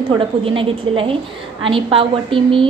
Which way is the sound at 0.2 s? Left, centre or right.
Right.